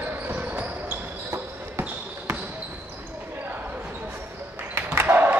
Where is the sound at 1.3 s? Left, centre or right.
Right.